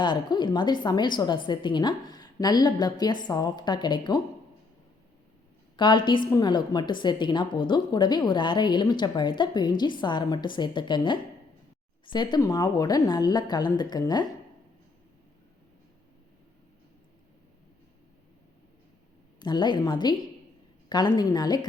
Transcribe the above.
இருக்கும். இது மாதிரி சமையல் சோடா சேர்த்திங்கன்னா நல்ல ப்ளஃபியாக சாஃப்டாக கிடைக்கும். 1/4 டீஸ்பூன் அளவுக்கு மட்டும் சேர்த்திங்கன்னா போதும். கூடவே ஒரு அரை எலுமிச்சை பழத்தை பிழிஞ்சி சாறை மட்டும் சேர்த்துக்கங்க. சேர்த்து மாவோட நல்லா கலந்துக்கங்க. நல்லா இது மாதிரி கலந்திங்கனாலே.